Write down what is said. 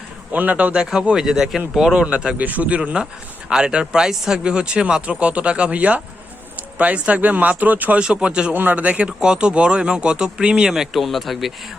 ওড়নাটাও দেখাবো। এই যে দেখেন, বড় ওড়না থাকবে, সুতির ওড়না। আর এটার প্রাইস থাকবে হচ্ছে মাত্র কত টাকা ভাইয়া? প্রাইস থাকবে মাত্র 650। ওড়নাটা দেখেন কত বড় এবং কত প্রিমিয়াম একটা ওড়না থাকবে।